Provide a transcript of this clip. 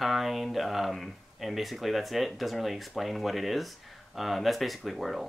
Kind, and basically that's it. It doesn't really explain what it is. That's basically Wordle.